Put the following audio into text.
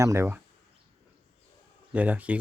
ยามใดวะ เดี๋ยวๆ ขี่